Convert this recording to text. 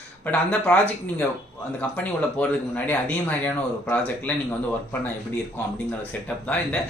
But அந்த project நீங்கள் அந்த கம்பெனி உள்ள போகிறதுக்கு முன்னாடி அதே மாதிரியான ஒரு ப்ராஜெக்டில் நீங்கள் வந்து ஒர்க் பண்ணால் எப்படி இருக்கும் அப்படிங்கிற செட்டப் தான் இந்த.